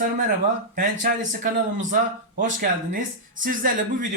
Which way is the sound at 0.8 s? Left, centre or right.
Right.